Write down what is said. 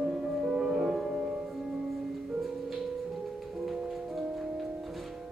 (no speech)